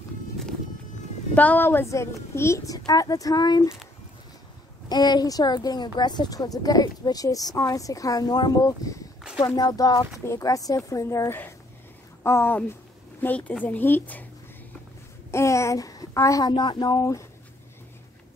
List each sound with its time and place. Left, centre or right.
1.3 s a woman's voice: centre; by 3.6 s left
4.8 s speech: left
8.6 s a woman's voice: left
9.6 s a woman's voice: left
13.2 s a woman's voice: centre
15.3 s a child's voice: left
16.5 s speech: left
17.0 s a woman's voice: left